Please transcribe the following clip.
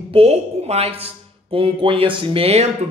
Pouco mais com o conhecimento.